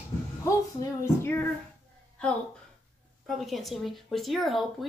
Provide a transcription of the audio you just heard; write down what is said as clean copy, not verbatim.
Hopefully with your help, probably can't see me, with your help, we